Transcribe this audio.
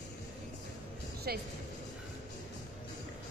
6.